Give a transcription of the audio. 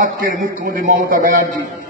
আজকের মুখ্যমন্ত্রী মমতা ব্যানার্জি।